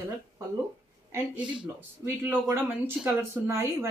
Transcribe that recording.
Colour పళ్ళు and ఇది blouse. వీటిలో కూడా మంచి కలర్స్ ఉన్నాయి.